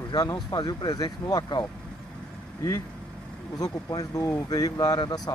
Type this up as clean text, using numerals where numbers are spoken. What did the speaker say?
Já não se fazia o presente no local. E os ocupantes do veículo da área da saúde.